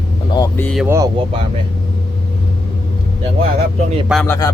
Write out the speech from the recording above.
มันออกดีอยู่บ่หัวปาล์มเนี่ย อย่างว่าครับช่วงนี้ปาล์มราคา